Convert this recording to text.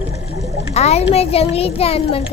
आज मैं जंगली जानवर।